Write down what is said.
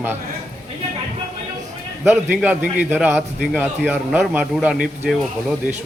દર ધીંગા ધીંગી ધરા, હાથ ધીંગા હથિયાર, નર માઢુડા નીપજે એવો ભલો દેશ.